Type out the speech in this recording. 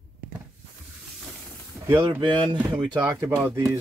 The other bin, and we talked about these